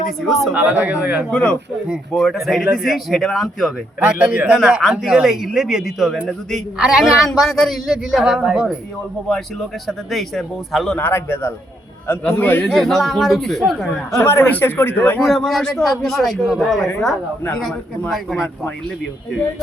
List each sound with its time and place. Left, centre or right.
0.5 s speech: centre
1.3 s speech: centre
2.1 s a man's voice: centre
4.0 s speech: centre
4.8 s a man's voice: centre
6.7 s speech: centre
7.0 s a man's voice: centre
7.9 s speech: centre
9.3 s a man's voice: centre
10.9 s speech: left
12.6 s a man's voice: centre
14.2 s speech: left
15.2 s a man's voice: centre
18.1 s a man's voice: centre